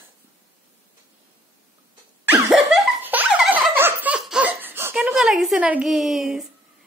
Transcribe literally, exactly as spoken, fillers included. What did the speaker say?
কেনেকুৱা লাগিছে নাৰ্গিছ?